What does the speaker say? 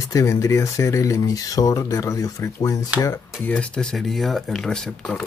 Este vendría a ser el emisor de radiofrecuencia y este sería el receptor.